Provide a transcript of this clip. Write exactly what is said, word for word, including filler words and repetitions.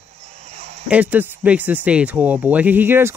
It just makes the stage horrible. Like, he can just